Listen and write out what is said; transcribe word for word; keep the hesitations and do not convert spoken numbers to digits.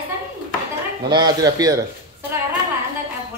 No le van a tirar piedras. Solo agarrarla, anda.